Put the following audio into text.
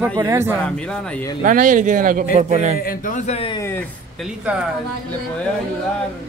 Por ponerse. Para mí la Nayeli. La Nayeli tiene la por poner. Entonces, Telita, ¿le podés ayudar?